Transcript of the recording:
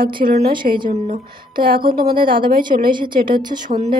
লাগছিল না সেই জন্য। তো এখন তোমাদের দাদাভাই চলে এসেছে, এটা হচ্ছে সন্ধ্যে।